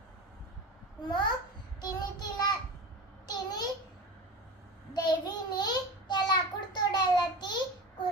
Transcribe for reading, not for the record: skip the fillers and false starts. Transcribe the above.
मग तिने देवीने त्या लाकूड तोडायला ती.